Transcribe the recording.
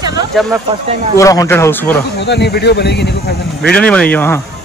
जब मैं first time पूरा हॉन्टेड हाउस पूरा। होता नहीं, वीडियो बनेगी नहीं, कोई फायदा नहीं। वीडियो नहीं बनेगी वहाँ।